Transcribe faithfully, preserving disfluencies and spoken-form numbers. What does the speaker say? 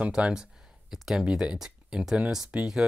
Sometimes it can be the internal speaker.